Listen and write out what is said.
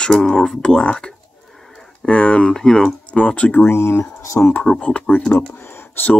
Showing more of black. And, you know, lots of green, some purple to break it up.